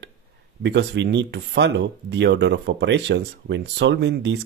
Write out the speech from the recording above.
Because we need to follow the order of operations when solving these